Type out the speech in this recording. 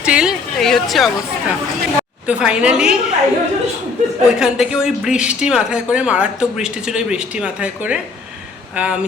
Still এই হচ্ছে অবস্থা। তো ফাইনালি ওইখান থেকে ওই বৃষ্টি মাথায় করে, মারাত্মক বৃষ্টি ছিল, ওই বৃষ্টি মাথায় করে আমি।